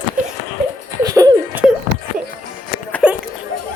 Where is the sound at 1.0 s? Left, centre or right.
Centre.